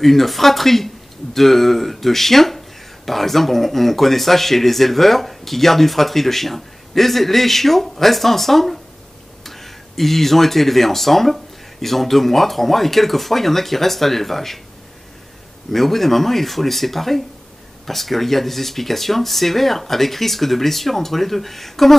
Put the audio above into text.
Une fratrie de chiens, par exemple, on connaît ça chez les éleveurs qui gardent une fratrie de chiens. Les chiots restent ensemble, ils ont été élevés ensemble, ils ont 2 mois, 3 mois, et quelquefois, il y en a qui restent à l'élevage. Mais au bout d'un moment, il faut les séparer, parce qu'il y a des explications sévères, avec risque de blessure entre les deux. Comment